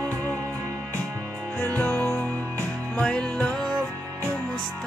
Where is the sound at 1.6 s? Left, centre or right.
Left.